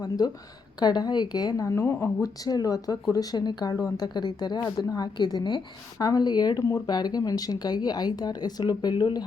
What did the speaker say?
ಒಂದು ಕಡಾಯಿಗೆ ನಾನು ಹುಚ್ಚೆಳ್ಳು ಅಥವಾ ಕುರುಶೆಣಿ ಕಾಳು ಅಂತ ಕರೀತಾರೆ, ಅದನ್ನು ಹಾಕಿದ್ದೀನಿ. ಆಮೇಲೆ 2-3 ಬ್ಯಾಡಗಿ ಮೆಣಸಿನ್ಕಾಯಿ, 5-6 ಎಸಳು ಬೆಳ್ಳುಳ್ಳಿ.